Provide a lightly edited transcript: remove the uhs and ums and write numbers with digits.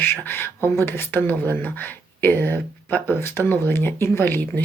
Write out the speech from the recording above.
Вам буде встановлено встановлення інвалідності.